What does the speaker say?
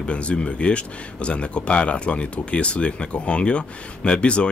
Zümmögést, az ennek a párátlanító készüléknek a hangja, mert bizony.